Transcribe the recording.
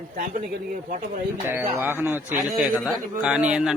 అంటే వాహనం వచ్చి ఎలుకే కదా, కానీ ఏంటంటే.